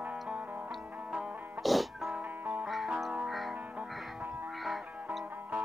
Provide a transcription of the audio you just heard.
(no speech)